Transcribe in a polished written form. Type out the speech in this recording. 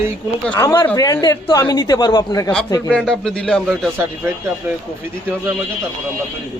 এই কোনো কাস্টমার আমার ব্র্যান্ডের তো আমি নিতে পারবো আপনার কাছ থেকে। আপনার ব্র্যান্ড আপনি দিলে আমরা এটা সার্টিফাইড, আপনার কপি দিতে হবে আমাকে, তারপর আমরা তৈরি।